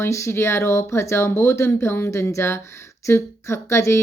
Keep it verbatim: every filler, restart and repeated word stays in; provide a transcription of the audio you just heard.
시리아로 퍼져 모든 병든 자, 즉 갖가지.